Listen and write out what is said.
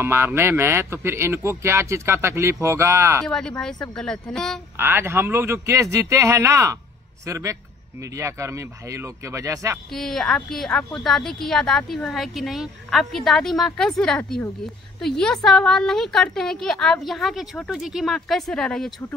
मारने में, तो फिर इनको क्या चीज का तकलीफ होगा? ये वाली भाई सब गलत है ना। आज हम लोग जो केस जीते हैं ना, सिर्फ एक मीडिया कर्मी भाई लोग के वजह से। कि आपको दादी की याद आती है कि नहीं, आपकी दादी माँ कैसी रहती होगी, तो ये सवाल नहीं करते हैं कि आप यहाँ के छोटू जी की माँ कैसे रह रही है। छोटू।